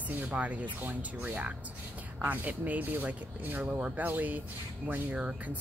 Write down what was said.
In your body is going to react. It may be like in your lower belly when you're